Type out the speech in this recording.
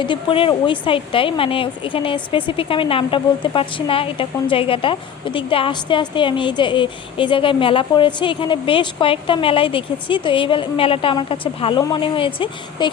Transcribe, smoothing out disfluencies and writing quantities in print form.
জয়দেবপুরের ওই সাইডটাই, মানে এখানে স্পেসিফিক আমি নামটা বলতে পারছি না এটা কোন জায়গাটা। ওদিক দিয়ে আসতে আসতে আমি এই জায়গায় মেলা পড়েছে। এখানে বেশ কয়েকটা মেলাই দেখেছি। তো এই মেলাটা আমার কাছে ভালো মনে হয়েছে। তো।